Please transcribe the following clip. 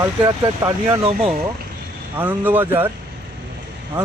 কালকে রাত্রে তানিয়া নম আনন্দবাজার।